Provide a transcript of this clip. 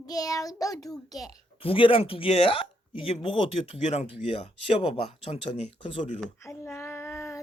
개랑 또 두 개. 두 개랑 두 개야? 이게 뭐가 어떻게 두 개랑 두 개야? 쉬어봐봐, 천천히 큰 소리로. 하나.